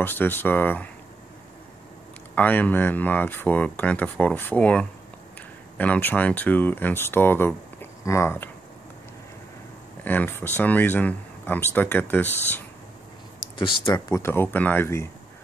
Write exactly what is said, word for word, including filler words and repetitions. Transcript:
This uh, Iron Man mod for Grand Theft Auto four, and I'm trying to install the mod, and for some reason I'm stuck at this this step with the OpenIV.